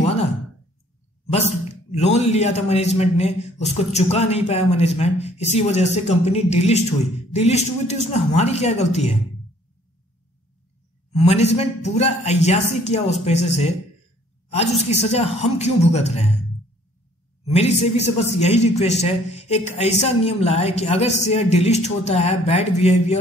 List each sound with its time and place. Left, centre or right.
1.9 s a man's voice: centre
11.1 s a man's voice: centre
17.5 s a man's voice: centre